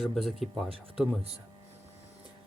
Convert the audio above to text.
Без екіпажа, втомився.